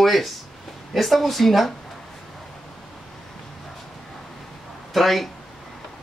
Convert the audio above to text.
Es. Esta bocina trae